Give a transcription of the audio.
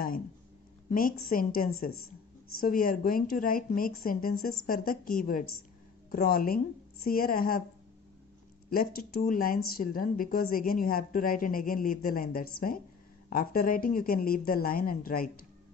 Line. Make sentences. So we are going to write make sentences for the keywords. Crawling. See here I have left two lines, children, because again you have to write and again leave the line. That's why after writing you can leave the line and write.